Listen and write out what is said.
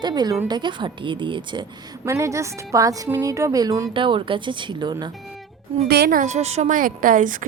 বেলুনটাকে ফাটিয়ে দিয়েছে। মানে জাস্ট 5 মিনিটও বেলুনটা ওর কাছে ছিল না। দেন আসার সময় একটা আইসক্রিম।